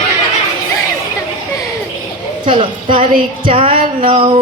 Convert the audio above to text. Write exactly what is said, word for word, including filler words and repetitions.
ચલો, તારીખ ચાર નવ.